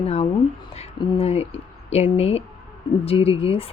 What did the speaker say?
ನಾವು ಎಣ್ಣೆ, ಜೀರಿಗೆ.